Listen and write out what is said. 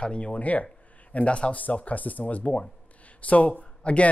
Cutting your own hair. And that's how SelfCut System was born. So again,